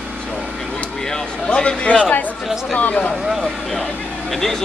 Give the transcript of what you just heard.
So, and we also This guy's phenomenal. Yeah. And these.